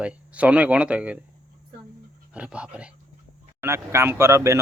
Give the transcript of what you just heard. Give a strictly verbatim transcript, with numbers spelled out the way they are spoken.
ભાઈ સોનું કોણ તો? અરે બાપ રે, કામ કરો બેનો.